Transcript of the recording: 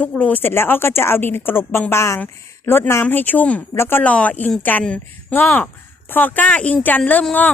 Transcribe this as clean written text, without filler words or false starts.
ทุกรูเสร็จแล้วอ้อก็จะเอาดินกลบบางๆรดน้ำให้ชุ่ม แล้วก็รออิงจันงอก พอกล้าอิงจันเริ่มงอก